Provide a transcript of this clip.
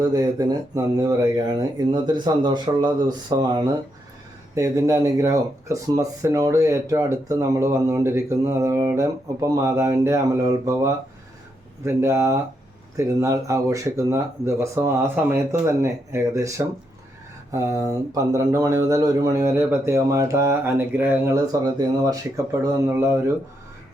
ദൈവത്തിന് നന്ദി പറയുകയാണ്. ഇന്നത്തൊരു സന്തോഷമുള്ള ദിവസമാണ്. ദൈവത്തിന്റെ അനുഗ്രഹം ക്രിസ്മസിനോട് ഏറ്റവും അടുത്ത് നമ്മൾ വന്നുകൊണ്ടിരിക്കുന്നു. അതോടെ ഒപ്പം മാതാവിന്റെ അമലോത്ഭവത്തിന്റെ ആ തിരുനാൾ ആഘോഷിക്കുന്ന ദിവസം, ആ സമയത്ത് തന്നെ ഏകദേശം 12 മണി മുതൽ 1 മണി വരെ പ്രത്യേകമായിട്ട് ആ അനുഗ്രഹങ്ങൾ സ്വർഗത്തിൽ നിന്ന് വർഷിക്കപ്പെടും എന്നുള്ള ഒരു